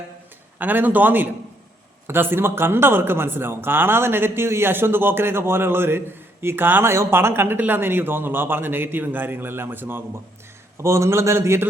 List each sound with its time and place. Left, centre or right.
0.6 s a man's voice: right